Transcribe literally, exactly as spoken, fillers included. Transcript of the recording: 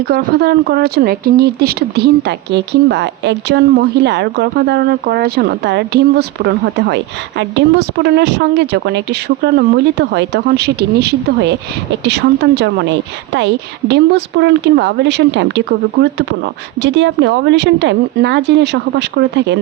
গর্ভধারণ করার জন্য একটি নির্দিষ্ট দিন থাকে কিংবা একজন মহিলার গর্ভধারণ করার জন্য তার ডিম্বস্ফোটন হতে হয়। আর ডিম্বস্ফোটনের সঙ্গে যখন একটি শুক্রাণু মিলিত হয়, তখন সেটি নিষিদ্ধ হয়ে একটি সন্তান জন্ম নেয়। তাই ডিম্বস্ফোটন কিংবা ওভুলেশন টাইমটি খুবই গুরুত্বপূর্ণ। যদি আপনি ওভুলেশন টাইম না জেনে সহবাস করে থাকেন।